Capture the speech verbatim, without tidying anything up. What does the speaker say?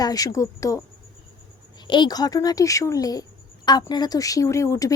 দাশগুপ্ত। এই ঘটনাটি শুনলে আপনারা তো শিউরে উঠবেন।